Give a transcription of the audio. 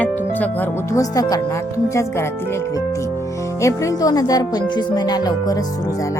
तुमचं घर उद्ध्वस्त करणार तुमच्याच घरातील एक व्यक्ती. एप्रिल 2025 महिना लवकरच सुरू झाला.